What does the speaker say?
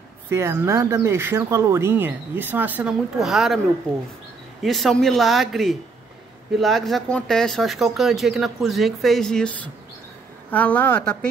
Fernanda mexendo com a lourinha. Isso é uma cena muito rara, meu povo. Isso é um milagre. Milagres acontecem. Eu acho que é o Candinho aqui na cozinha que fez isso. Ah lá, ó, tá.